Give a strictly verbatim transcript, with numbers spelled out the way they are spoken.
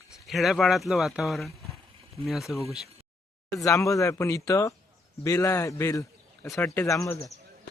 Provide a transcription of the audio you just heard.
खेड्यापाड्यातलं वातावरण तुम्ही असं बघू शकता. जांभच आहे, पण इथं बेल आहे, बेल असं वाटते जांभच आहे.